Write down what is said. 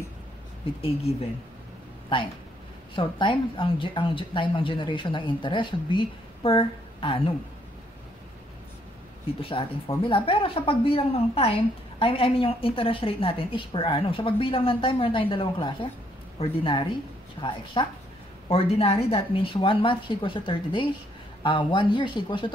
With a given time. So, ang time ng generation ng interest would be per annum dito sa ating formula. Pero sa pagbilang ng time, I mean yung interest rate natin is per annum. Sa pagbilang ng time, meron tayong dalawang klase. Ordinary, tsaka exact. Ordinary, that means 1 month is equals to 30 days. 1 year is equals to